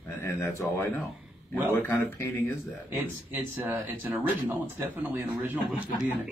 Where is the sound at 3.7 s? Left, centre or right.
Right.